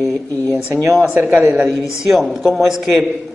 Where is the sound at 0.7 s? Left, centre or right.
Right.